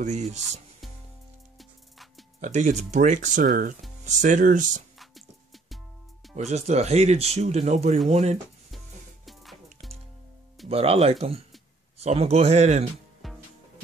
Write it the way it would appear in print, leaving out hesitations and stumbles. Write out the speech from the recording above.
These. I think it's bricks or sitters, or just a hated shoe that nobody wanted. But I like them. So I'm gonna go ahead and